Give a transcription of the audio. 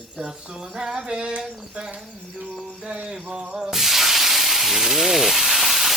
จะสู้หน้าเป็นแฟนอยู่ได้บ่ โอ้